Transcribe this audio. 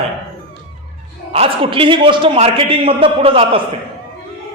आहे. आज कुठलीही गोष्ट मार्केटिंगमधनं पुढे जात असते.